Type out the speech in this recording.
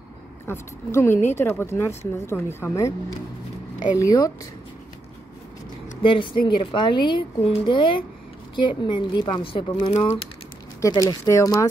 Αυτό το Dominator από την Arsenal δεν τον είχαμε. Elliot. Der Stinger πάλι, Κούντε και Μεντί. Πάμε στο επόμενο και τελευταίο μας.